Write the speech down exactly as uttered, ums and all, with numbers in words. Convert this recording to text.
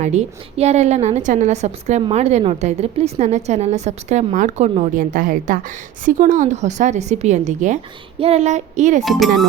ಮಾಡಿ. ಯಾರೆಲ್ಲ ನನ್ನ ಚಾನಲ್ನ ಸಬ್ಸ್ಕ್ರೈಬ್ ಮಾಡದೆ ನೋಡ್ತಾ ಇದ್ದರೆ, ಪ್ಲೀಸ್ ನನ್ನ ಚಾನಲ್ನ ಸಬ್ಸ್ಕ್ರೈಬ್ ಮಾಡ್ಕೊಂಡು ನೋಡಿ ಅಂತ ಹೇಳ್ತಾ, ಸಿಗೋಣ ಒಂದು ಹೊಸ ರೆಸಿಪಿಯೊಂದಿಗೆ. ಯಾರೆಲ್ಲ ಈ ರೆಸಿಪಿನ.